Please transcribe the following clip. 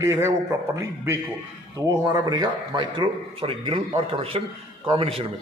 Layer है वो properly bake हो। तो वो हमारा बनेगा ग्रिल और कन्वेक्शन कॉम्बिनेशन में।